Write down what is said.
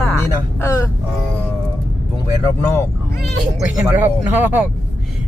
นี่นะ เออ วงแหวนรอบนอก อ๋อวงแหวนรอบนอก